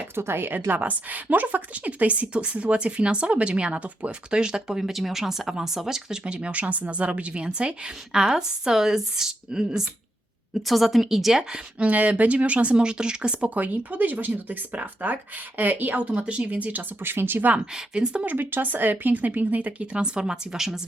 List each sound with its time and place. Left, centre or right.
0.2 s speech: right
0.7 s a woman's voice: right; by 6.1 s centre
6.2 s a woman's voice: right
11.8 s a woman's voice: right
13.5 s speech: right
16.1 s a woman's voice: right
17.0 s speech: right
17.7 s speech: centre
18.3 s speech: right
20.1 s speech: centre